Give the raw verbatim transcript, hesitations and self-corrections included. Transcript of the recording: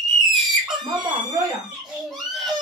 ماما رویا.